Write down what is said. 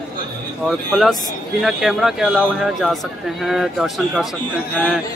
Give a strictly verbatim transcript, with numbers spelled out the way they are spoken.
और प्लस बिना कैमरा के अलावा है, जा सकते हैं, दर्शन कर सकते हैं।